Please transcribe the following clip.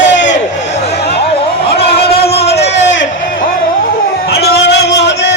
Har Har Mahadev, Har Har Mahadev.